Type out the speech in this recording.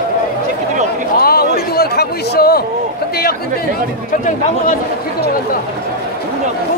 새끼들이 어떻게 아, 우리도 가고 있어. 근데 야, 근데 저쪽 넘어가지고 뒤돌아간다. 뭐냐고.